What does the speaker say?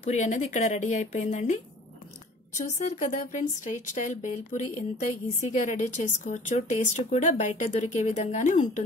పూరి అనేది ఇక్కడ రెడీ అయిపోయిందండి. చూసారు కదా friends, street style bhelpuri ఎంత ఈజీగా రెడీ చేసుకోవచ్చో, టేస్ట్ కూడా బయట దొరికే విధంగానే ఉంటుంది.